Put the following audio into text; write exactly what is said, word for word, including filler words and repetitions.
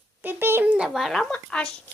Bebeğim de var ama aşk.